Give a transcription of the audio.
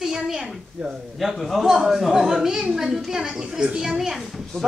Християнин. Дякую, галочку поставили. Богомільна людина і християнин.